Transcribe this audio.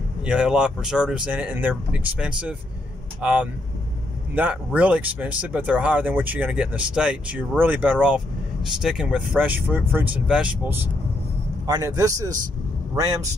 You know, they have a lot of preservatives in it, and they're expensive. Not really expensive, but they're higher than what you're going to get in the States. You're really better off sticking with fresh fruits and vegetables. All right, now this is Ram's.